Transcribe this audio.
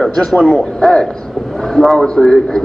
Just one more. Ask. You always say.